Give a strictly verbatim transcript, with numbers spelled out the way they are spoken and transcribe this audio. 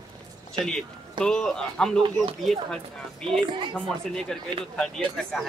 चलिए, तो हम लोग जो B A third B A प्रथम वर्ष से लेकर के जो थर्ड ईयर तक का है।